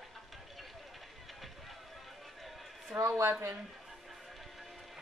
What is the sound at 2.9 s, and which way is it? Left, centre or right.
Speech, centre.